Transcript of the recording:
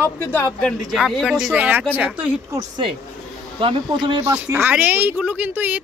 সব কিন্তু আফগান ডিজাইন। এই বছর আফগান এত হিট করছে। তো আমি প্রথমে এই পাশ থেকে আর এইগুলো কিন্তু ঈদ।